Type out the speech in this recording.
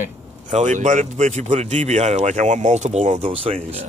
L-E, but if you put a D behind it, like I want multiple of those things.